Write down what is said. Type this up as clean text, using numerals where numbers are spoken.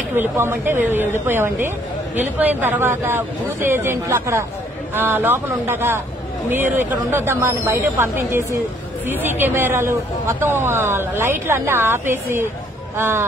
వెళ్ళిపోమంటే వెళ్ళిపోయామండి. వెళ్ళిపోయిన తర్వాత బూత్ ఏజెంట్లు అక్కడ లోపల ఉండగా మీరు ఇక్కడ ఉండొద్దమ్మా అని బయటకు పంపించేసి సీసీ కెమెరాలు మొత్తం లైట్లు అన్నీ ఆపేసి.